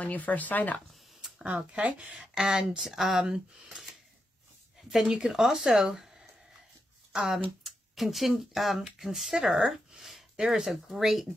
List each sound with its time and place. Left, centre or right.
0.0 s speech: left
1.4 s speech: right
2.3 s speech: centre
7.1 s speech: centre
9.5 s a sound: centre
10.3 s speech: centre